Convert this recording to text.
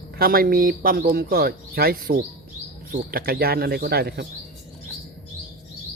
ถ้าไม่มีปั๊มลมก็ใช้สูบจักรยานอะไรก็ได้นะครับ